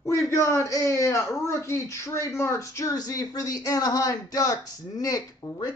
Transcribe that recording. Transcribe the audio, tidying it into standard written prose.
We've got a rookie trademarks jersey for the Anaheim Ducks, Nick